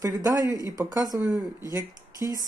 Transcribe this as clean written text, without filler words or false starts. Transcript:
Розповідаю і показую, який.